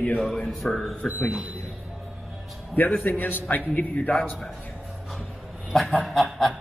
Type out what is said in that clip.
And for clean video. The other thing is, I can give you your dials back.